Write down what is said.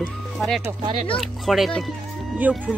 खरेटो खरेटो। खरेटो। यो full.